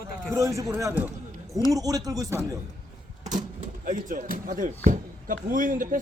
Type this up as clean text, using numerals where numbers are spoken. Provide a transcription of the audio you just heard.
그런 식으로 해야 돼요. 공을 오래 끌고 있으면 안 돼요. 알겠죠? 다들. 그러니까 보이는데 패스.